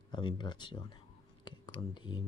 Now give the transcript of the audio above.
La vibrazione. Ok, continua.